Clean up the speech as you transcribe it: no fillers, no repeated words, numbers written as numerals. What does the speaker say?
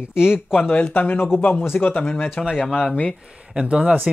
Y cuando él también ocupa músico, también me echa una llamada a mí. Entonces así.